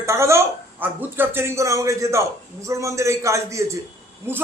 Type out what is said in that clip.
টাকা দাও আর booth capturing করে আমাকে জেতাও। মুসলমানদের এই কাজ দিয়েছে।